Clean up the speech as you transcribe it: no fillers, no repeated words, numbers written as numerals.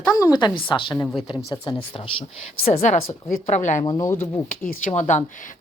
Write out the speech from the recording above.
Та ну ми там із Сашиним витримося, це не страшно. Все, зараз відправляємо ноутбук і чемодан.